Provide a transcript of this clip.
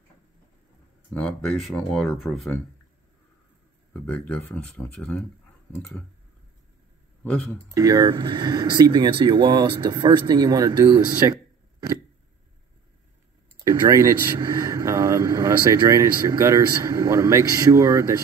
Not basement waterproofing. The big difference, don't you think? Okay. Listen. You're seeping into your walls. The first thing you want to do is check your drainage. When I say drainage, your gutters. You want to make sure that